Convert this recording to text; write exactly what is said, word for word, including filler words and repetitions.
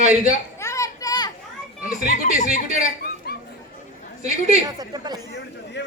ഹരിത. രണ്ട് ശ്രീകുട്ടി, ശ്രീകുട്ടിയുടെ ശ്രീകുട്ടി.